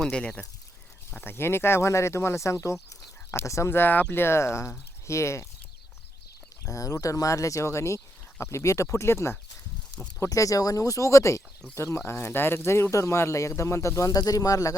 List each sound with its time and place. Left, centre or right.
0.0 s speech: centre
1.2 s speech: left
3.7 s speech: left
6.7 s speech: left
10.2 s speech: left